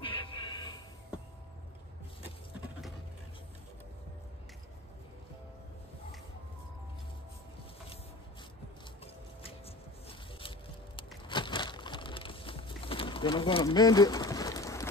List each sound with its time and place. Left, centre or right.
0.0 s music: centre
9.0 s music: centre
11.2 s crushing: centre